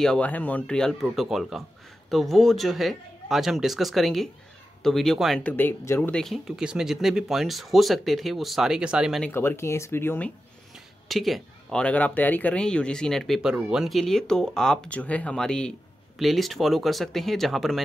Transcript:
दिया हुआ है मॉन्ट्रियल प्रोटोकॉल का, तो वो जो है आज हम डिस्कस करेंगे। तो वीडियो को एंड तक जरूर देखें, क्योंकि इसमें जितने भी पॉइंट्स हो सकते थे वो सारे के सारे मैंने कवर किए हैं इस वीडियो में, ठीक है। और अगर आप तैयारी कर रहे हैं UGC net paper 1 के लिए तो आप जो है हमारी प्लेलिस्ट फॉलो कर सकते हैं, जहां पर मैंने।